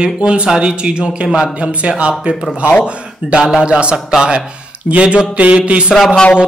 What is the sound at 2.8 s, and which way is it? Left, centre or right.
Speech, right.